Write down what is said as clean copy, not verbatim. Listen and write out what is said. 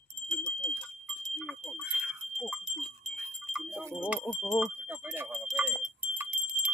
โอ้โหโอ้โห เจ้าไปได้ข้อยก็ไปได้